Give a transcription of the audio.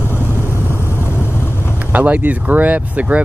I like these grips. The grips